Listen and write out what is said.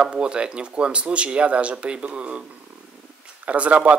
Работает ни в коем случае. Я даже разрабатываю.